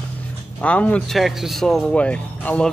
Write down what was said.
I'm with Texas all the way. I love